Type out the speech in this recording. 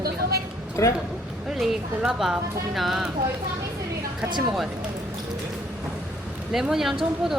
그래? 빨리 골라봐, 보민아. 같이 먹어야 돼. 레몬이랑 청포도.